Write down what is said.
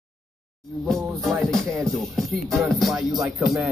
You lose, light a candle. Keep guns by you like command.